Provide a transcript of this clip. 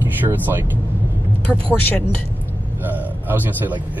Sure it's like proportioned. I was gonna say like.